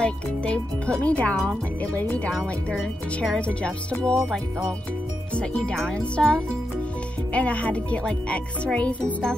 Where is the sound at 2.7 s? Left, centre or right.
Centre.